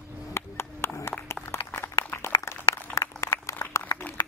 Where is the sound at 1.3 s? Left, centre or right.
Left.